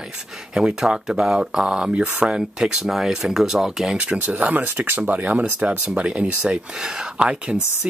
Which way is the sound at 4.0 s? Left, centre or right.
Right.